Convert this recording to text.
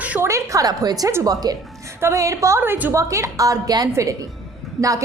শরীর খারাপ হয়েছে যুবকের। তবে এরপর ওই যুবকের আর জ্ঞান ফেরেনি। নাকে।